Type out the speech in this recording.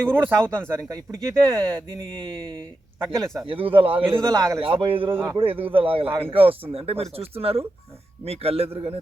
చిగురు కూడా సాగుతుంది సార్. ఇంకా ఇప్పటికైతే దీని తగ్గలేదు సార్. ఎదుగుదల ఆగలేదు. ఎదుగుదల ఆగలేదు సార్. 55 రోజులు కూడా ఎదుగుదల ఆగలేదు, ఇంకా వస్తుంది. అంటే మీరు చూస్తున్నారు మీ కళ్ళెదురుగానే.